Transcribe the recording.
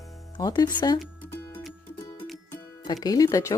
От і все. Такий літачок.